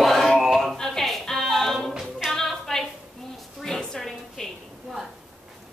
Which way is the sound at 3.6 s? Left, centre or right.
Centre.